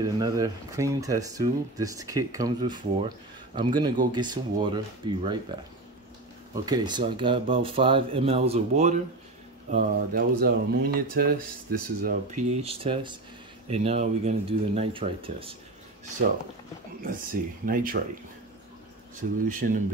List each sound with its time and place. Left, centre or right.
0.0 s speech: centre; by 12.4 s right
12.6 s speech: centre
17.0 s speech: right
19.2 s speech: right